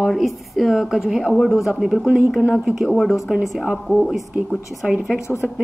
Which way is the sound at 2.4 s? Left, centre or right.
Right.